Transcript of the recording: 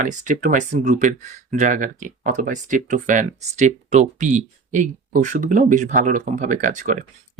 মানে স্ট্রেপ্টোমাইসিন গ্রুপের ড্রাগ আর কি, অথবা স্ট্রেপ্টোফ্যান, স্ট্রেপ্টোপি, এই ওষুধগুলো বেশ ভালো রকম ভাবে কাজ করে।